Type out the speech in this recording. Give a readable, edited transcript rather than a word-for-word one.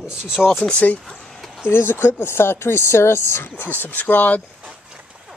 As you so often see, it is equipped with factory Cirrus. If you subscribe.